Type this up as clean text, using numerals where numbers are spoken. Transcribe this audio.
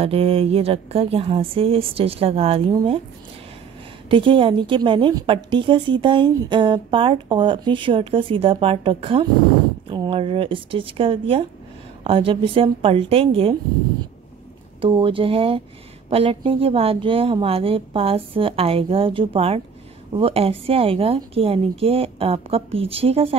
ये रख कर यहाँ से स्टिच लगा रही हूँ मैं, ठीक है। यानी कि मैंने पट्टी का सीधा पार्ट और अपनी शर्ट का सीधा पार्ट रखा और स्टिच कर दिया। और जब इसे हम पलटेंगे तो जो है पलटने के बाद जो है हमारे पास आएगा जो पार्ट वो ऐसे आएगा कि यानी कि आपका पीछे का।